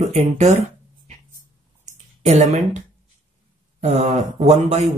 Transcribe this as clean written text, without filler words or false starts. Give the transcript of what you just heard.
To enter element one by